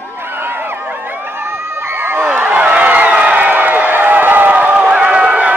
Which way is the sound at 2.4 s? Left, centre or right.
Right.